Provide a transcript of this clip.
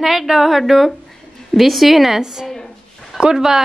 Hej då, hör du. Vi synes. Goodbye.